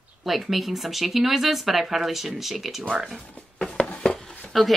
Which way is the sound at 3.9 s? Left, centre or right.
Left.